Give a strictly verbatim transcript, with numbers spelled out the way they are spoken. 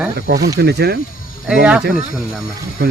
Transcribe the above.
এটা কখন শুনেছিলেন? এই এখনই শুনলাম। এখন।